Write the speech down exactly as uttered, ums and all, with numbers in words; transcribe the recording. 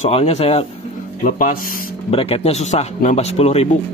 Soalnya saya lepas bracketnya susah, nambah sepuluh ribu.